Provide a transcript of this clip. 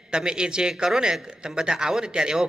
તમે એ જે કરો ને, તમે બધા આવો ને ત્યારે એવો.